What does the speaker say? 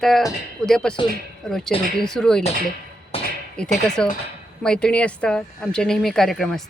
तर उद्यापासून रोजचे रुटीन सुरू होईल आपले. इथे कसं मैत्रिणी असतात, आमचे नेहमी कार्यक्रम असतात.